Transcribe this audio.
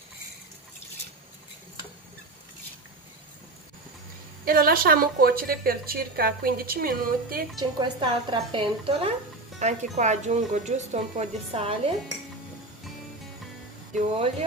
E lo lasciamo cuocere per circa 15 minuti. In quest'altra pentola, anche qua aggiungo giusto un po' di sale, di olio.